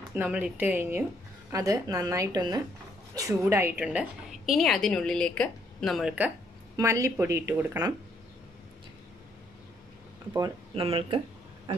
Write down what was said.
നമ്മൾ ഇട്ട് കഴിഞ്ഞു. അത് നന്നായിട്ടൊന്ന് ചൂടായിട്ടുണ്ട്. ഇനി അതിനുള്ളിലേക്ക് നമ്മൾക്ക് മല്ലിപ്പൊടി ഇട്ട് കൊടുക്കണം. അപ്പോൾ നമ്മൾക്ക്